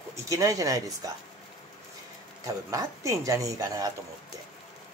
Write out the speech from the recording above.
行けないじゃないですか。多分待ってんじゃねえかなと思って。